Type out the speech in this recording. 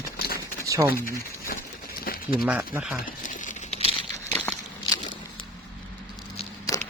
ชม หิมะนะคะ